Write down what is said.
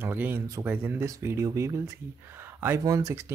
Again. So guys, in this video we will see iPhone 16.